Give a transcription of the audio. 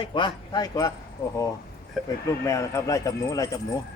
ขวาซ้ายขวาโอ้โหฝึกลูกแมวนะครับไล่จับหนูไล่จับหนู